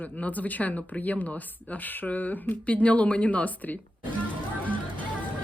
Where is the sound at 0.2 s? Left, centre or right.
Left.